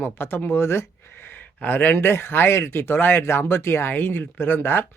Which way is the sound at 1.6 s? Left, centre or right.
Left.